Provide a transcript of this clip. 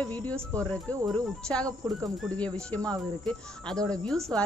Videos போடுறதுக்கு ஒரு உற்சாகம் கொடுக்கக்கூடிய விஷயமாவும் இருக்குது. அதோட வியூஸ்.